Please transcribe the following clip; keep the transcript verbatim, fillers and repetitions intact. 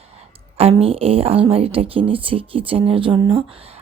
আমি এই আলমারিটা কিনেছি কিচেনের জন্য।